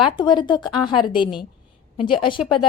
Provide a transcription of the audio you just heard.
वातवर्धक आहार देणे म्हणजे असे पदार्थ.